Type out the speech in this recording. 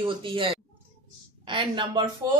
होती है। And number 4।